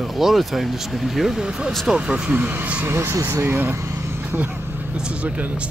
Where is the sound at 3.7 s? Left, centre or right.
Right.